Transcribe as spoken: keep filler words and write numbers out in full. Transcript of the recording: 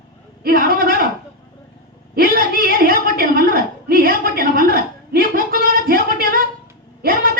ಈಗ ಆಡೋದ ಬೇಡ. ಇಲ್ಲ, ನೀ ಏನ್ ಹೇಳ್ಕೊಟ್ಟೇನ ಬಂದ್ರ? ನೀ ಹೇಳ್ಕೊಟ್ಟೇನ ಬಂದ್ರ? ನೀ ಕುಕ್ಕದ ಹೇಳ್ಕೊಟ್ಟೇನ? ಏನ್?